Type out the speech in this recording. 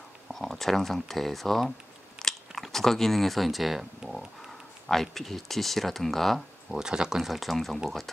촬영 상태에서 부가 기능에서 이제 뭐 IPTC라든가 뭐 저작권 설정 정보 같은.